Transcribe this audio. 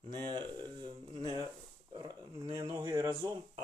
Не ноги разом,